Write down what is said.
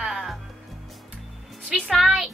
Swiss Life.